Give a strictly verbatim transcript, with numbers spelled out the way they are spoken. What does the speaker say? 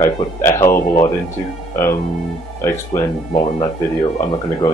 I put a hell of a lot into. Um, I explained more in that video. I'm not gonna go